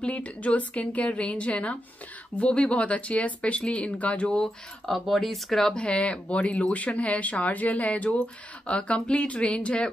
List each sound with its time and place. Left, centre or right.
0.0 s speech: left
4.3 s speech: centre
4.9 s speech: centre
5.8 s speech: left